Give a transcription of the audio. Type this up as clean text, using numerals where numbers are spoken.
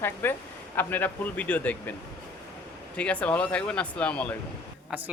থাকবে, আপনারা full video দেখবেন। ঠিক আছে, ভালো থাকবেন, আসসালামু আলাইকুম।